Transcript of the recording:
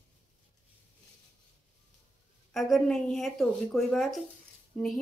अगर नहीं है तो भी कोई बात नहीं।